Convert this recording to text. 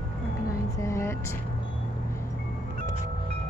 Organize it.